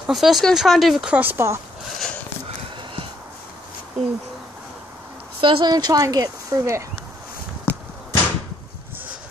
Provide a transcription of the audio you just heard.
I'm first going to try and do the crossbar. First I'm going to try and get through there.